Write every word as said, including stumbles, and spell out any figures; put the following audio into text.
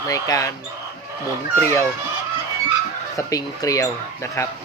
ในการ หมุนเกลียว สปริงเกลียวนะครับ